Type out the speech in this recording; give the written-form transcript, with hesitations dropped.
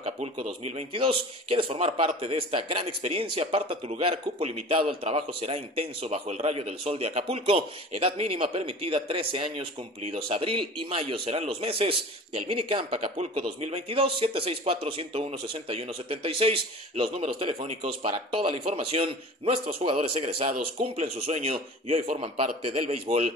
Acapulco 2022. ¿Quieres formar parte de esta gran experiencia? Aparta tu lugar, cupo limitado, el trabajo será intenso bajo el rayo del sol de Acapulco. Edad mínima permitida, 13 años cumplidos. Abril y mayo serán los meses del Minicamp Acapulco 2022, 764-101-6176. Los números telefónicos para toda la información. Nuestros jugadores egresados cumplen su sueño y hoy forman parte del béisbol.